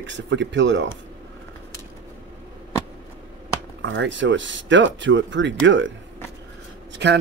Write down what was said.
If we could peel it off. Alright, so it's stuck to it pretty good. It's kind